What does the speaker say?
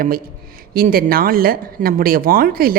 இந்த நாளில் நம்முடைய வாழ்க்கையில்.